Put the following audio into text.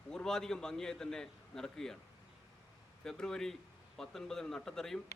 പൂർവാധികം ഭംഗിയായി തന്നെ നടക്കുകയാണ്. ഫെബ്രുവരി 19-ന് നട്ടത്തറയും.